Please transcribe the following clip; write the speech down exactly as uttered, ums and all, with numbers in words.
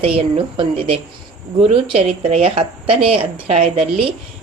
ಯನ್ನು ಹೊಂದಿದೆ. ಗುರುಚರಿತ್ರೆಯ ಹತ್ತನೇ ಅಧ್ಯಾಯದಲ್ಲಿ.